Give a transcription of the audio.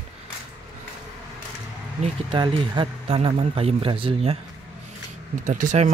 Ini kita lihat tanaman bayam Brazilnya. Ini tadi saya